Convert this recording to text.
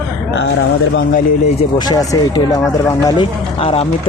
আর আমাদের বাঙালি হইলে এই যে বসে আছে, এইটা হইলো আমাদের বাঙালি। আর আমি তো।